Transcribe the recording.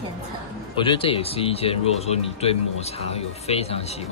千层。我觉得这也是一间，如果说你对抹茶有非常喜欢。